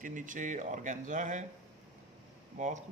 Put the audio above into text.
के नीचे ऑर्गेन्जा है, बहुत।